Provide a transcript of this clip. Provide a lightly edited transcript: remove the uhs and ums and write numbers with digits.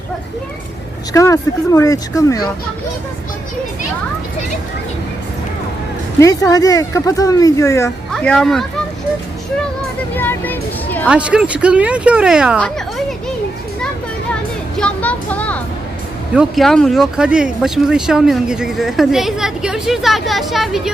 Bakayım. Çıkamazsın kızım, oraya çıkılmıyor. Neyse hadi kapatalım videoyu. Anne, Yağmur. Tam şuralarda bir yerdeymiş ya. Aşkım çıkılmıyor ki oraya. Anne öyle değil. İçinden böyle hani camdan falan. Yok Yağmur yok, hadi başımıza iş almayalım gece gece. Hadi. Neyse hadi görüşürüz arkadaşlar. Video.